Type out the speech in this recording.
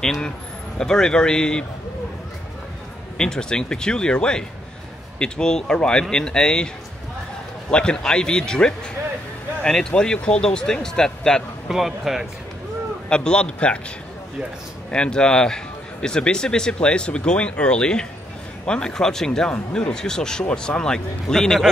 In a very, very interesting, peculiar way. It will arrive in a, like an IV drip. And it, what do you call those things? That blood pack. A blood pack. Yes. And it's a busy, busy place, so we're going early. Why am I crouching down? Noodles, you're so short, so I'm like leaning.